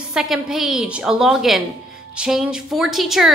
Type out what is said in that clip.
Second page, a login, change for teachers.